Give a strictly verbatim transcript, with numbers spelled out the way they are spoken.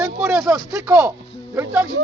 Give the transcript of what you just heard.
앵콜에서 스티커 열 장씩.